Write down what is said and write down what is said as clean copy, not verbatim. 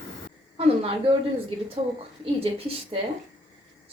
Hanımlar, gördüğünüz gibi tavuk iyice pişti.